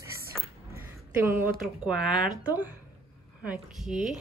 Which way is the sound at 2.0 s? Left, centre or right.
Centre.